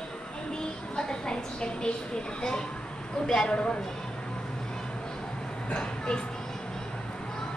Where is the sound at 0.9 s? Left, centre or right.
Centre.